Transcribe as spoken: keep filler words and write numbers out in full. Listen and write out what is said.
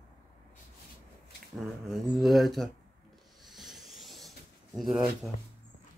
Ага, не нравится. Не нравится.